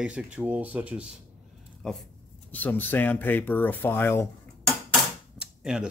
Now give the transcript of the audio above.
Basic tools such as some sandpaper, a file, and a